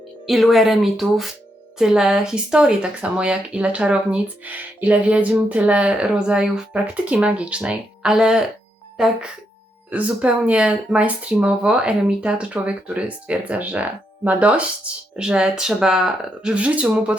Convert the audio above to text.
Ilu eremitów, tyle historii, tak samo jak ile czarownic, ile wiedźm, tyle rodzajów praktyki magicznej. Ale tak zupełnie mainstreamowo eremita to człowiek, który stwierdza, że ma dość, że w życiu mu